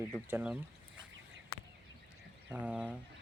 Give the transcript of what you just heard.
YouTube ચેનલમાં.